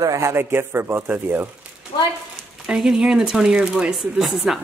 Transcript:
I have a gift for both of you. What? I can hear in the tone of your voice that this is not